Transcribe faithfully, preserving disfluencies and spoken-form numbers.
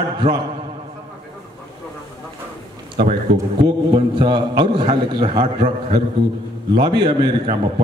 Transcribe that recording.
Drug तपाईँको Coke भन्छ, अरू खालेको हार्ड ड्रगहरूको लबी अमेरिकामा।